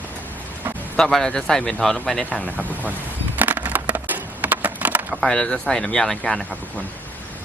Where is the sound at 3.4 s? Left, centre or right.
Right.